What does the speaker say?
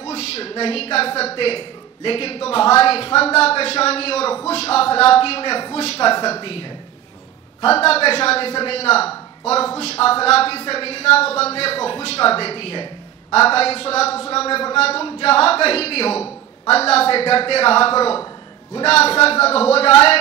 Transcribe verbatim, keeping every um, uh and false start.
खुश नहीं कर सकते, लेकिन तुम्हारी खंदा पेशानी और खुश अखलाकी उन्हें खुश कर सकती है। खंदा पेशानी से मिलना और खुश अखलाकी से मिलना वो बंदे को खुश कर देती है। आका अलैहिस्सलाम ने फरमाया, तुम जहां कहीं भी हो अल्लाह से डरते रहा करो, गुनाह सरज़द हो जाए।